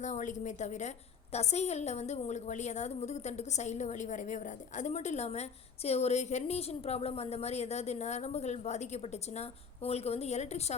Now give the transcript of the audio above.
தான் வலிக்குமே தவிர தசைகளில் வந்து உங்களுக்கு வலி, அதாவது முதுகுத்தண்டுக்கு சைடில் வலி வரவே வராது. அது மட்டும் இல்லாமல் ஒரு ஹெர்னியேஷன் ப்ராப்ளம் அந்த மாதிரி ஏதாவது நரம்புகள் பாதிக்கப்பட்டுச்சுன்னா உங்களுக்கு வந்து எலக்ட்ரிக் ஷாக்.